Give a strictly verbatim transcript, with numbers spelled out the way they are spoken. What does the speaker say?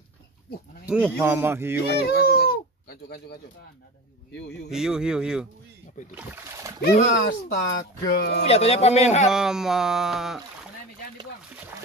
Muhammad hiu. Kancu, kancu, kancu. Hiu, hiu, hiu, hiu, hiu. Apa itu? Astaga. Uh, jatuhnya Pak Menhan. Muhammad.